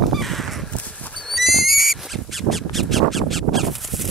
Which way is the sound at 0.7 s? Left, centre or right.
Left.